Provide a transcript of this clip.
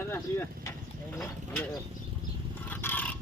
นะพี่